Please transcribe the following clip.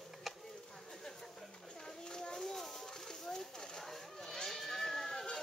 鳥はね、すごい。